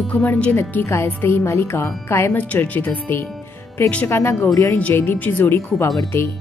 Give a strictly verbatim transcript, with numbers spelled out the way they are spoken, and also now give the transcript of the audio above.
सुख म्हणजे नक्की काय असते ही मालिका कायमच चर्चेत असते. प्रेक्षकांना गौरी आणि जयदीपची जोडी खूप आवडते.